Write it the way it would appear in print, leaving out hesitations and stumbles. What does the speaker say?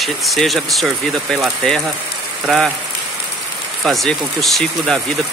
seja absorvida pela terra para fazer com que o ciclo da vida